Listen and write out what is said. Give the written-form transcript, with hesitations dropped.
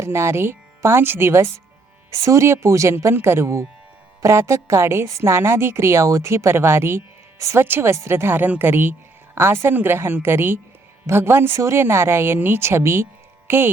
કરનારે 5 દિવસ સૂર્યપૂજન પણ કરવું. પ્રાતઃકાળે સ્નાનાદિ ક્રિયાઓથી પરવારી સ્વચ્છ વસ્ત્ર ધારણ કરી આસન ગ્રહણ કરી ભગવાન સૂર્યનારાયણની છબી કે